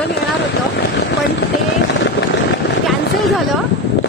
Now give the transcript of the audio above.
येणार होतं, पण ते कॅन्सल झालं.